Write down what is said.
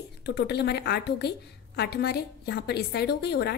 तो टोटल हमारे 8 हो गई, 8 हमारे यहाँ पर इस साइड हो गई और 8।